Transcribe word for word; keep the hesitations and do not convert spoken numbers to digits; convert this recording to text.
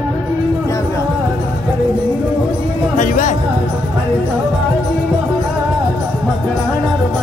क्या हो गया? अरे भाई। अरे।